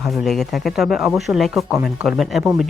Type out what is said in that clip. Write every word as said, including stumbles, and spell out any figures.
ভালো লেগে থাকে তবে অবশ্যই লাইক ও কমেন্ট করবেন এবং।